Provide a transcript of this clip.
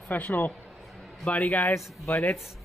Professional body guys, but it's